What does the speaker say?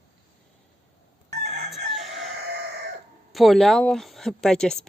Поляла, Петя.